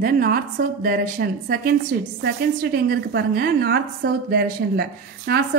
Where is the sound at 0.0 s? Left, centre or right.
Right.